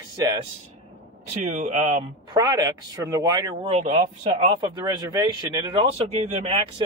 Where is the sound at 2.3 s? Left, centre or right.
Centre.